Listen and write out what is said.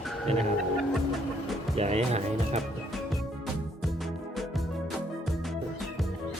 นี่นะครับ อย่าให้หายนะครับ